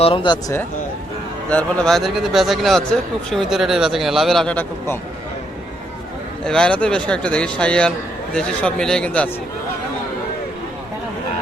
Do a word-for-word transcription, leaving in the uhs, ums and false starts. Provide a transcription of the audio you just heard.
গরম যাচ্ছে, যার ফলে ভাইদের কিন্তু বেচা কিনা হচ্ছে খুব সীমিত রেটে বেচা কিনা, লাভের আশাটা খুব কম। এই ভাইরা তো বেশ কয়েকটা দেখি, সাইয়াল দেশি সব মিলিয়ে কিন্তু আছে।